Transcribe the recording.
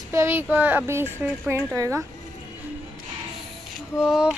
इस पर भी अभी इस पेंट होएगा। तो।